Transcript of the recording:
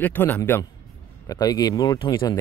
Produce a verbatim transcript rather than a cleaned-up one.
일 톤에 한 병. 그러니까 여기 물통이 전.